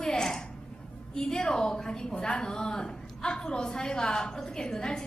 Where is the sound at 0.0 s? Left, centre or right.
Centre.